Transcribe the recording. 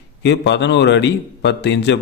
11 அடி 10 இன்ச்சு.